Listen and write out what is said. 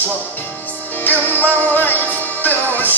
In my life there was.